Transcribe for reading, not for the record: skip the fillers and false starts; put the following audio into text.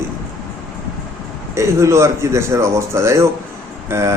এই হইল আর কি দেশের অবস্থা। যাই হোক।